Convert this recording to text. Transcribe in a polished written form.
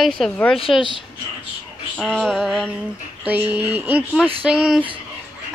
Versus the Ink Machines.